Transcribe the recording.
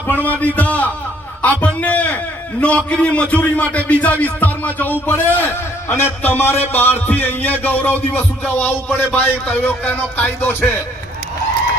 ભણવા દીધા. આપણને નોકરી મજૂરી માટે બીજા વિસ્તારમાં જવું પડે અને તમારે બહારથી અહીંયા ગૌરવ દિવસ ઉજવવા આવવું પડે. ભાઈ, તાલુકાનો કાયદો છે.